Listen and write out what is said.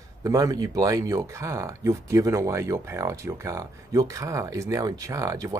The moment you blame your car, you've given away your power to your car. Your car is now in charge of what